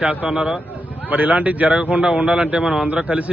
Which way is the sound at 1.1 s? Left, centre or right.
Right.